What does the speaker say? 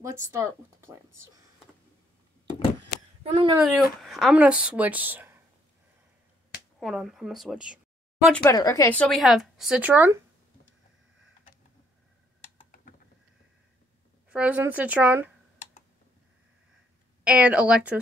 Let's start with the plants. What I'm gonna do, I'm gonna switch. Hold on, I'm gonna switch. Much better. Okay, so we have Citron, Frozen Citron, and Electro.